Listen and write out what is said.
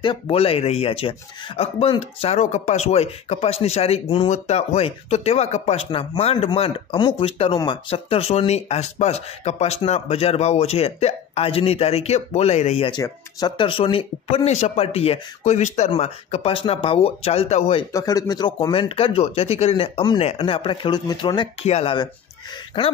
તે બોલાઈ રહ્યા છે. અકબંધ સારો કપાસ હોય, કપાસની સારી ગુણવત્તા હોય તો તેવા કપાસના માંડ માંડ અમુક વિસ્તારોમાં 1700ની આસપાસ કપાસના બજાર ભાવો છે તે આજની તારીખે બોલાઈ રહ્યા છે. 1700ની ઉપરની સપાટીએ કોઈ વિસ્તારમાં કપાસના ભાવો ચાલતા હોય તો ખેડૂત મિત્રો કોમેન્ટ કરજો, જેથી કરીને અમને અને આપણા ખેડૂત મિત્રોને ખ્યાલ આવે. ઘણા.